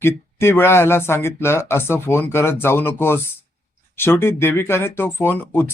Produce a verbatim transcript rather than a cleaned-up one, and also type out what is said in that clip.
किती वेळा ह्याला सांगितलं, असं फोन करत जाऊ नकोस. शेवटी देविकाने तो फोन उच.